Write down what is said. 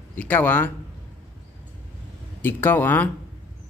Ikaw ah. Ikaw ah.